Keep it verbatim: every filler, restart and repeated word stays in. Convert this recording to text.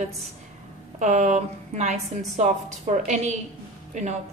It's uh, nice and soft for any, you know,